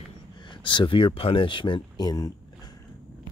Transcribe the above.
Severe punishment in